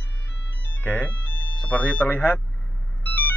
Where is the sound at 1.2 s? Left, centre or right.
Left.